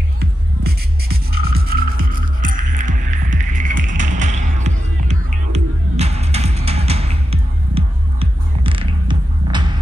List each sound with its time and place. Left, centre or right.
0.2 s music: right